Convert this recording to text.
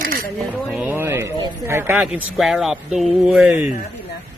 บีบอันนี้ด้วย โอ้ยไทก้ากิน scallop ด้วย นะ